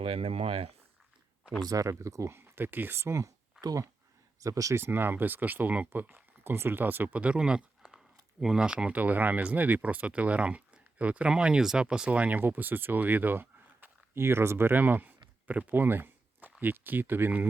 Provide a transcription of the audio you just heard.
Але немає у заробітку таких сум, то запишись на безкоштовну консультацію подарунок у нашому телеграмі. Знайди просто телеграм Електроманії за посиланням в опису цього відео і розберемо препони, які тобі.